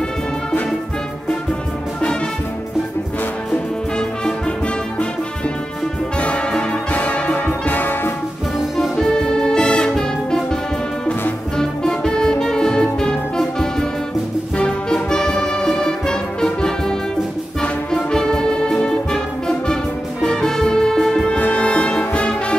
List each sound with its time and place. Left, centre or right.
6.1 s brass instrument: left
6.9 s music: left
8.9 s music: centre
11.5 s music: centre
14.9 s music: centre
21.3 s music: left